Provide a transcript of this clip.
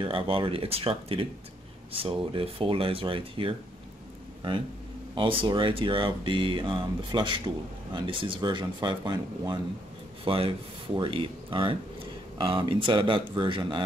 I've already extracted it, so the folder is right here. Right. Also right here I have the Flashtool, and this is version 5.1548. All right. Inside of that version I